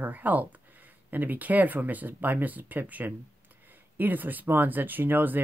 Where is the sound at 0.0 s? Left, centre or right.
Right.